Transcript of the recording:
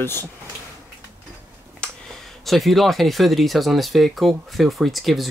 So if you'd like any further details on this vehicle, feel free to give us a